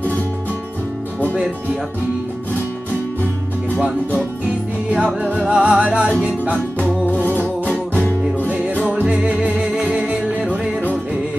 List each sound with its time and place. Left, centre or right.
5.0 s music: right
7.1 s music: left
9.0 s music: right